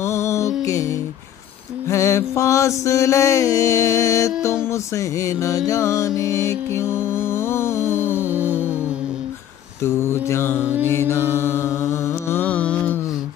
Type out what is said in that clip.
के हैं फासले तुमसे न जाने क्यों, तू जाने ना।